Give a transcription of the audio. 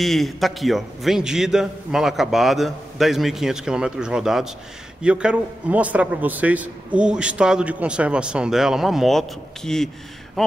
E tá aqui, ó, vendida, mal acabada, 10.500 km rodados. E eu quero mostrar para vocês o estado de conservação dela, uma moto que é uma